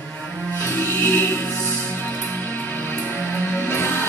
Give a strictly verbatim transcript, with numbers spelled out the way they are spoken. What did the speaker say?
Peace.